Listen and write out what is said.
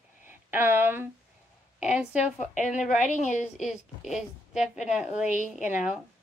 And the writing is definitely, you know,